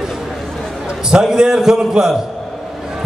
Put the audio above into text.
Saygıdeğer konuklar.